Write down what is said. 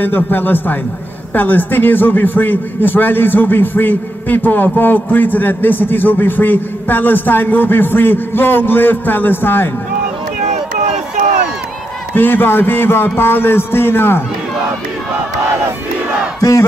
Of Palestine. Palestinians will be free, Israelis will be free, people of all creeds and ethnicities will be free, Palestine will be free. Long live Palestine! Long live Palestine! Viva, viva Palestina! Viva, viva Palestina! Viva!